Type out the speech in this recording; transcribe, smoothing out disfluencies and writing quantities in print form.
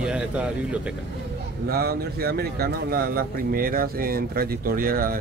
Esta biblioteca. La Universidad Americana, una de las primeras en trayectoria.